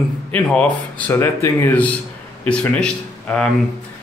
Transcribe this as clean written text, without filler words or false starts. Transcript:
In half, so that thing is finished.